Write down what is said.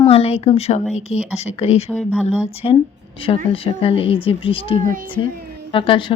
আলাইকুম সবাইকে, আশা করি সবাই ভালো আছেন। সকাল সকাল এই যে বৃষ্টি হচ্ছে, সকাল।